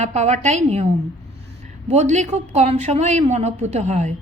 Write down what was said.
পাওয়াটাই নিয়ম। বদলি খুব কম সময়ে মনঃপুত হয়।